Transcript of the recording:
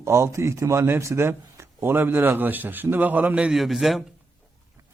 6 ihtimalin hepsi de olabilir arkadaşlar. Şimdi bakalım ne diyor bize.